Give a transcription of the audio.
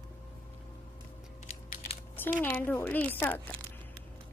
轻粘土绿色的。